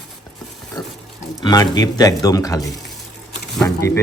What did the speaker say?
মার ডিপ তো একদম খালি, মার ডিপে।